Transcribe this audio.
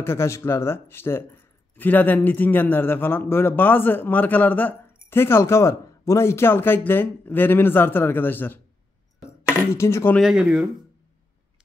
Kaşıklarda işte Filaden, Nittingen'lerde falan böyle bazı markalarda tek halka var. Buna iki halka ekleyin, veriminiz artar arkadaşlar. Şimdi ikinci konuya geliyorum.